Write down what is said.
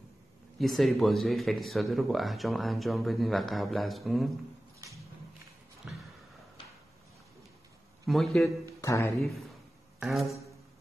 یه سری بازی های خیلی ساده رو با احجام انجام بدیم و قبل از اون ما یه تعریف از.